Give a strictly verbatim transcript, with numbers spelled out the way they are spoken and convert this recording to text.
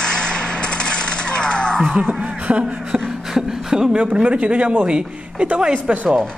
No meu primeiro tiro eu já morri. Então é isso, pessoal.